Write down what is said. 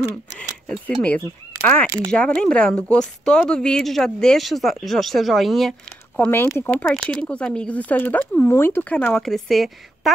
Assim mesmo. Ah, e já lembrando, gostou do vídeo, já deixa o seu joinha, comentem, compartilhem com os amigos, isso ajuda muito o canal a crescer, tá?